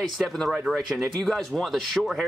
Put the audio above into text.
A step in the right direction. If you guys want the short hair